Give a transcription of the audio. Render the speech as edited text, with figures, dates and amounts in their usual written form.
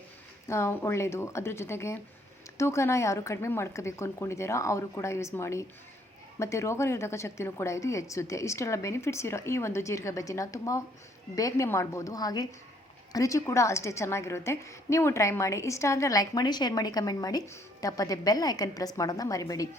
ಒಳ್ಳೆಯದು. ಅದ್ರ ಜೊತೆಗೆ ತೂಕನ ಯಾರು ಕಡಿಮೆ ಮಾಡ್ಕೋಬೇಕು ಅಂದ್ಕೊಂಡಿದ್ದೀರಾ ಅವರು ಕೂಡ ಯೂಸ್ ಮಾಡಿ. ಮತ್ತು ರೋಗ ನಿರೋಧಕ ಶಕ್ತಿನೂ ಕೂಡ ಇದು ಹೆಚ್ಚಿಸುತ್ತೆ. ಇಷ್ಟೆಲ್ಲ ಬೆನಿಫಿಟ್ಸ್ ಇರೋ ಈ ಒಂದು ಜೀರಿಗೆ ಬಜ್ಜಿನ ತುಂಬ ಬೇಗನೆ ಮಾಡ್ಬೋದು. ಹಾಗೆ ರುಚಿ ಕೂಡ ಅಷ್ಟೇ ಚೆನ್ನಾಗಿರುತ್ತೆ. ನೀವು ಟ್ರೈ ಮಾಡಿ. ಇಷ್ಟ ಆದರೆ ಲೈಕ್ ಮಾಡಿ, ಶೇರ್ ಮಾಡಿ, ಕಮೆಂಟ್ ಮಾಡಿ. ತಪ್ಪದೆ bell icon press ಮಾಡೋದನ್ನ ಮರಿಬೇಡಿ.